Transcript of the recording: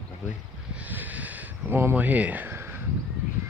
Lovely. Why am I here?